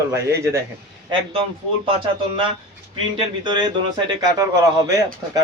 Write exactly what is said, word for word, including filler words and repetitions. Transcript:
ভাই, এই যে দেখেন, একদম ফুল পাঁচ হাত ওড়না, প্রিন্টের ভিতরে দোনো সাইডে কাটার করা হবে আপনার।